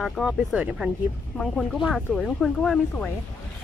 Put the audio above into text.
ก็ไป search ในพันทิปบางคนก็ว่าสวยบางคนก็ว่าไม่สวย